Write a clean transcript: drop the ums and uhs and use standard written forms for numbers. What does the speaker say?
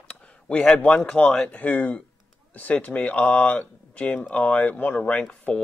We had one client who said to me, Jim, I want to rank for